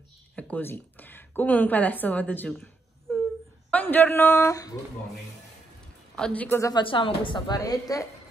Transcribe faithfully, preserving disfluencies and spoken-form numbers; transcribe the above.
È così. Comunque adesso vado giù. Buongiorno! Good morning. Oggi cosa facciamo questa parete?